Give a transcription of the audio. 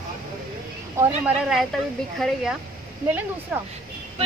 और हमारा रायता भी बिखर गया, ले लें दूसरा।